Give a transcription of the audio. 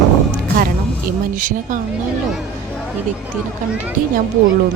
കാരണം ഈ മനുഷ്യനെ കാണണമല്ലോ, ഈ വ്യക്തിനെ കണ്ടിട്ടേ ഞാൻ പോവുള്ളൂ.